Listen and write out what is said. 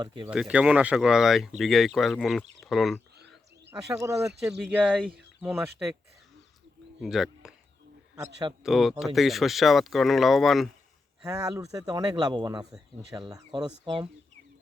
আর কি। তো কেমন আশা করা যায় বিঘায় কয় মণ ফলন? আশা করা যাচ্ছে বিঘায় মন আষ্টেক। যাক, আচ্ছা। তো তাতে কি শস্য আবাদ করা অনেক লাভবান? হ্যাঁ, আলুর চাইতে অনেক লাভবান আছে ইনশাল্লাহ, খরচ কম।